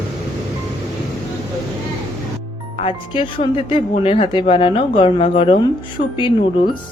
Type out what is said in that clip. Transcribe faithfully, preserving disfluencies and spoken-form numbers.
আজকের সন্ধ্যেতে বোনের হাতে বানানো গরমা গরম সুপি নুডলস।